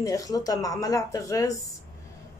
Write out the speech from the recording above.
اخلطها مع ملعقة الرز